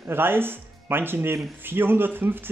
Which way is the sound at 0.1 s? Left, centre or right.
Right.